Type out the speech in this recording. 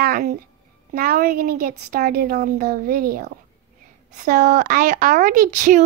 And now we're gonna get started on the video. So I already drew.